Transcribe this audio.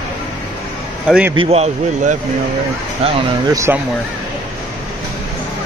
I think the people I was with left me already. I don't know. They're somewhere.